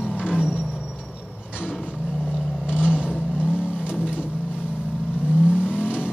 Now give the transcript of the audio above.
(no speech)